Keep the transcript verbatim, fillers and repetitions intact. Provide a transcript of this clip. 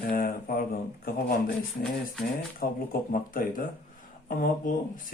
Pardon, kafa bandı esneye esneye kablo kopmaktaydı. Ama bu